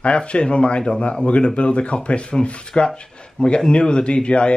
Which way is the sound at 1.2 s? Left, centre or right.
Left.